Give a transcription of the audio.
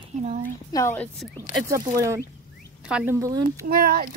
You know. No, it's a balloon. Condom balloon. We're not.